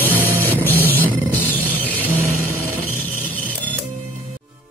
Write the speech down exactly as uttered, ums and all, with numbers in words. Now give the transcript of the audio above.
(no speech)